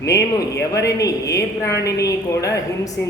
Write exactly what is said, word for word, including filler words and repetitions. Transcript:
మేము ఎవరిని, ఏ ప్రాణిని కూడా హింసించము.